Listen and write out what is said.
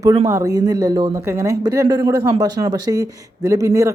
ഇപ്പോഴും അറിയുന്നില്ലല്ലോ എന്നൊക്കെ ഇങ്ങനെ ഇവർ രണ്ടുപേരും കൂടെ സംഭാഷണമാണ്. പക്ഷേ ഇതിൽ പിന്നെ.